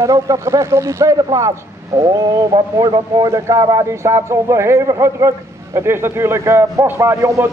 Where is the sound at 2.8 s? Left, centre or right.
Right.